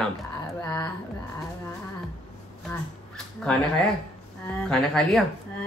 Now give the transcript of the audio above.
खाना खाया? खाना खा लिया?